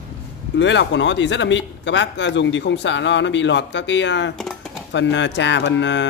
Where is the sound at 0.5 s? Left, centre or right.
Left.